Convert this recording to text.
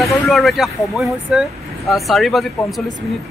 কৰিলোঁ আৰু এতিয়া সময় হৈছে 4 বাজি 45 মিনিট।